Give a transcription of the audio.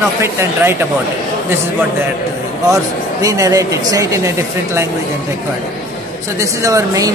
Of it and write about it. This is what they are doing. Or re-narrate it, say it in a different language and record it. So this is our main